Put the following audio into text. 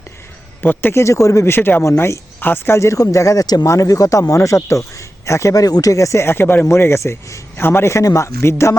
প্রত্যেকে যে করবে বিষয়টা এমন নয়। আজকাল যেরকম দেখা যাচ্ছে মানবিকতা মনুষ্যত্ব একেবারে উঠে গেছে, একেবারে মরে গেছে। আমার এখানে বৃদ্ধা।